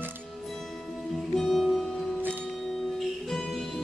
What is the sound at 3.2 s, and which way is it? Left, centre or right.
Music, centre.